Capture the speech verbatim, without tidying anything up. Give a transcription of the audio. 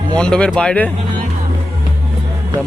মণ্ডপের বাইরে।